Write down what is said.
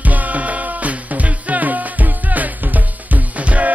You say.